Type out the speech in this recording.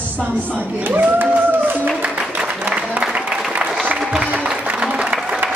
Assistance santé et services sociaux, Madame Chantal.